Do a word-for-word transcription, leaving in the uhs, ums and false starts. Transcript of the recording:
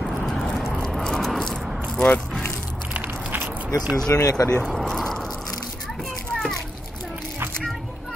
But this is Jamaica Day.